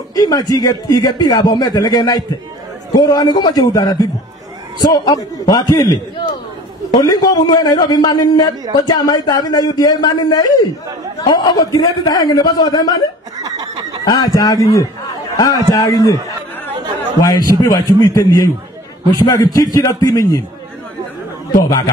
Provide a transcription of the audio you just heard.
Imach iket biikab Bomet ele kenaite. Koroni komoche utaratibu. So, wakili, olin kobunu en Nairobi iman ine, ko chamaitab ine UDA iman ine ii? Akot kiretit agenge nebo soda iman ii? Acha akinye. Acha akinye. Waheshimiwa chu miten iyeyu. Mheshimiwa Kipchirchir ak timinyin. Toba.